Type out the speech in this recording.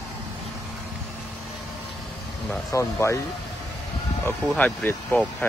បាទ08 full hybrid ពណ៌ផេះ។